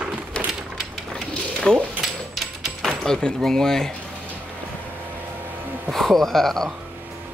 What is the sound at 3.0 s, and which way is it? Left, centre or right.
Speech, centre.